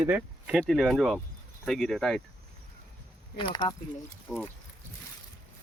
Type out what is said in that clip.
રીતે ખેંચી લેવાનું, જો આમ થઈ ગઈ રે ટાઈટ. એનો કાપી લઈ. હમ.